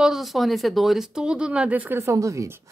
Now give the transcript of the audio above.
Todos os fornecedores, tudo na descrição do vídeo.